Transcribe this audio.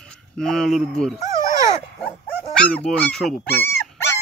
Now, little buddy. Pretty boy in trouble pup.